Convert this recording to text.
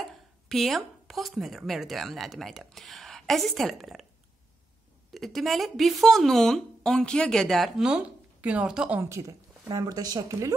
PM post meridian nə deməkdir? Əziz tələbələr, deməli before noon 12-yə qədər, noon günorta 12-dir. Mən burada şəkilli.